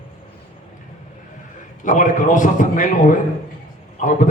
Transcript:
એટલે અમારે ઘણો સત્સંગ લઈ લો. હવે બધા.